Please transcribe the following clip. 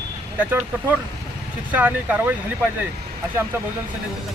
त्याच्यावर कठोर शिक्षा आणि कारवाई झाली पाहिजे, अशी आमच्या बहुजन सेनेची.